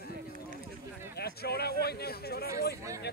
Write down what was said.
Yeah, throw that wide now, throw that wide.